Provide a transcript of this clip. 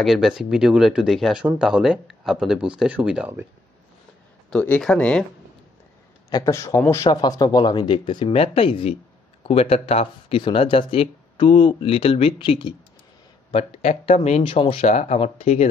আগের বেসিক ভিডিওগুলো একটু দেখে আসুন, তাহলে আপনাদের বুঝতে সুবিধা হবে। তো এখানে একটা সমস্যা first of all আমি দেখতেছি, ম্যাথটা ইজি, খুব একটা টাফ কিছু না, জাস্ট একটু little bit tricky, but একটা মেইন সমস্যা আমার থেকে।